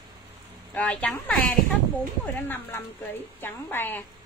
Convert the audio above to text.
Rồi trắng 3 đi khách, 40 đến 55 kg, trắng 3.